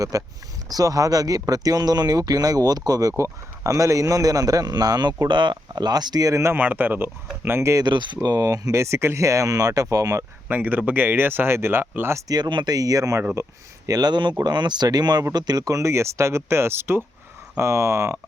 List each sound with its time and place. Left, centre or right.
0.0 s speech: right
7.9 s speech: right
10.5 s speech: right
12.3 s speech: right
12.7 s speech: right
13.8 s speech: right